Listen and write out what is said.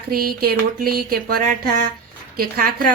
ભાખરી કે રોટલી કે પરાઠા કે ખાખરા.